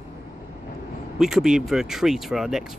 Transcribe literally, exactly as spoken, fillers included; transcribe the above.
We could be in for a treat for our next